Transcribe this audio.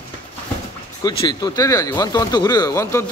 그렇지. 또 때려야지. One two one two. 그래. One two one two.